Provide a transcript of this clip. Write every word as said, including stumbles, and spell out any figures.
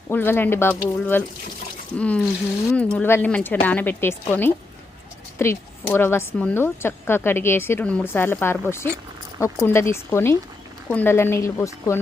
ఉలవలండి బాబు, ఉలవలు. ఉలవల్ని మంచిగా నానబెట్టేసుకొని three four hours ముందు చక్కగా కడిగేసి రెండు మూడు సార్లు పారబోసి ఒక కుండ తీసుకొని కుండలో నీళ్ళు పోసుకొని.